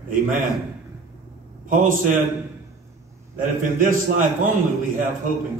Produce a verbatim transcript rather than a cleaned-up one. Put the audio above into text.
Amen. Paul said that if in this life only we have hope in